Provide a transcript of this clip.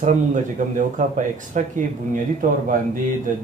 مونږ چې کوم دی وکړه، په ایکسره کې بنیادي طور باندې د.